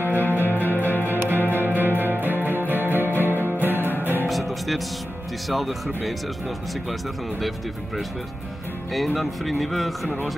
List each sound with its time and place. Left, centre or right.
0.1 s music: left
0.4 s music: right
0.7 s music: left
1.0 s music: right
4.3 s music: centre
5.5 s speech: centre
6.9 s speech: centre